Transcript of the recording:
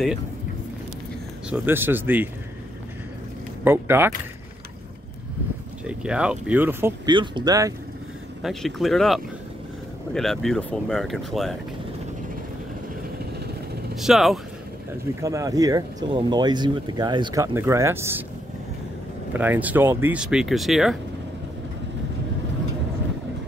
It. So this is the boat dock. Take you out. Beautiful, beautiful day. Actually cleared up. Look at that beautiful American flag. So, as we come out here, it's a little noisy with the guys cutting the grass, but I installed these speakers here.